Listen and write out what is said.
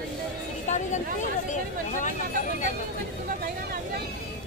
श्री तारू जनती।